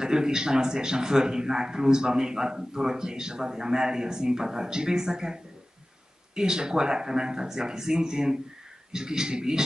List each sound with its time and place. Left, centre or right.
0.0 s a man's voice: centre